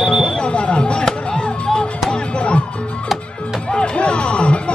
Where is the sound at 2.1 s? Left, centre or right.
Left.